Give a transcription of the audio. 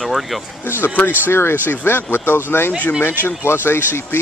The word go. This is a pretty serious event with those names you mentioned, plus ACP.